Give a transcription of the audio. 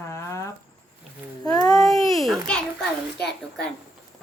ครับโอ้โห เฮ้ย ลองแกะดูก่อนลองแกะดูก่อน